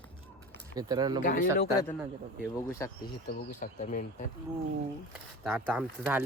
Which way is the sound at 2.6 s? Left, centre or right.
Centre.